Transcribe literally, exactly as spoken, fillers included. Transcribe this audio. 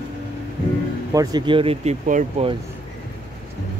For security purpose.